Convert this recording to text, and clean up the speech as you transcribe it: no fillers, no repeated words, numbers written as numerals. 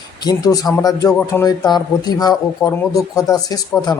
কিন্তু সাম্রাজ্য গঠনই তাঁর প্রতিভা ও কর্মদক্ষতার শেষ কথা।